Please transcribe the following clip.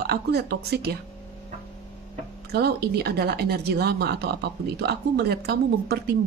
Aku lihat toxic ya. Kalau ini adalah energi lama atau apapun itu, aku melihat kamu mempertimbangkan.